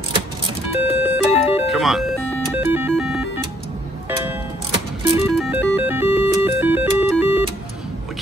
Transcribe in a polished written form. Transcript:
Come on. We